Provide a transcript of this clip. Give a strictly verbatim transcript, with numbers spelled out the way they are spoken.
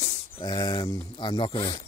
Um, I'm not gonna.